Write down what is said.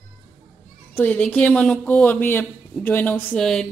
तो ये देखिए मनु को अभी जो है ना उस।